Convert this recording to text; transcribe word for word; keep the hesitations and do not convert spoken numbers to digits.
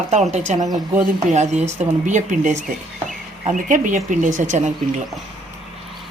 ఉంటాయి శనగ గోధుమ పిండి అది వేస్తే, మనం బియ్య పిండి వేస్తే. అందుకే బియ్య పిండి వేసే శనగపిండిలో.